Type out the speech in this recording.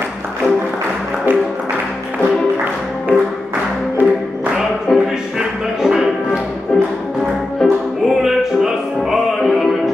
Jak mówi święta księga, ulecz nas, Panie, aby